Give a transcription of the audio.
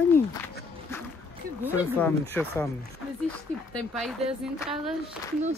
Que gordo! Sesame, sesame. Mas isto tipo, tem para aí 10 entradas que não.